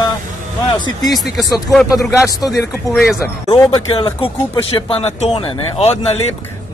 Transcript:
No ja, vsi tisti, ki so tako ali pa drugače s to dirko povezani. Robe, ki jo lahko kupiš, je pa na tone, ne? Od nalepk.